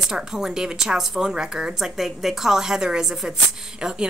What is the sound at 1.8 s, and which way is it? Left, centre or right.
A woman's voice, centre.